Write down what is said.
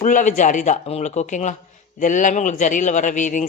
ஃபுல்லாகவே ஜரி தான் உங்களுக்கு, ஓகேங்களா? இது எல்லாமே உங்களுக்கு ஜரியில் வர வீவிங்ஸ்.